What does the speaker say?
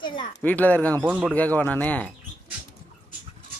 வீட்டில் தான் இருக்காங்க. ஃபோன் போட்டு கேட்கவா நான்?